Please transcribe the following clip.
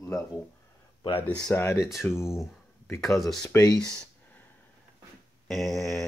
Level, but I decided to, because of space and